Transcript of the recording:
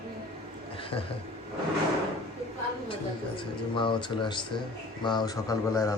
ঠিক আছে, যে মাও চলে আসছে, মাও সকালবেলায়।